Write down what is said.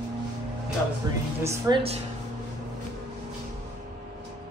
Gotta bring this fridge.